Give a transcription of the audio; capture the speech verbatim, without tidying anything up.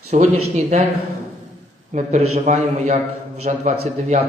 Сьогоднішній день ми переживаємо як вже двадцять дев'ятий.